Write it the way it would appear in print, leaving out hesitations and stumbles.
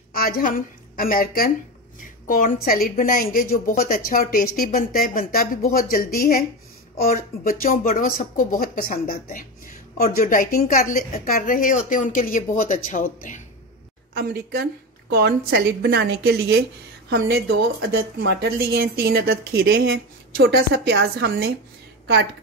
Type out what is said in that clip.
आज हम American corn salad बनाएंगे जो बहुत अच्छा और टेस्टी बनता है, बनता भी बहुत जल्दी है और बच्चों बड़ों सबको बहुत पसंद आता है और जो डाइटिंग कर रहे होते हैं उनके लिए बहुत अच्छा होता है। American corn salad बनाने के लिए हमने 2 अदद टमाटर लिए हैं, 3 अदद खीरे हैं, छोटा सा प्याज हमने काट।